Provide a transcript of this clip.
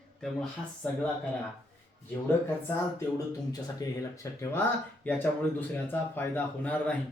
त्यामुळे हा सगळा करा. जेवढं करचाल तेवढं तुमच्यासाठी, हे लक्षात ठेवा. याच्यामुळे दुसऱ्याचा फायदा होणार नाही.